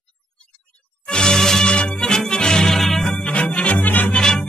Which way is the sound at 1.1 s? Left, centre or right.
Left.